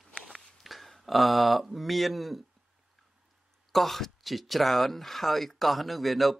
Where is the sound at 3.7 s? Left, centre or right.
Centre.